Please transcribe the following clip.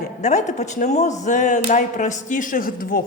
Давайте почнемо з найпростіших двох.